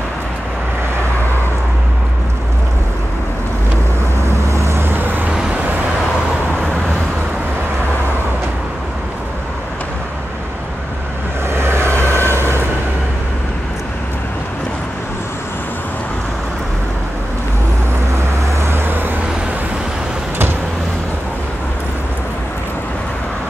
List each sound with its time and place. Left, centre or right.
4.3 s vehicle: right
11.5 s vehicle: right
12.0 s vehicle: left
12.4 s vehicle: right
18.6 s vehicle: right